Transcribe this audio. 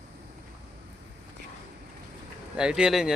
ఐటీఐలో ఏం.